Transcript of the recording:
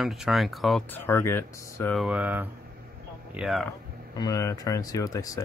To try and call Target, so yeah, I'm gonna try and see what they say.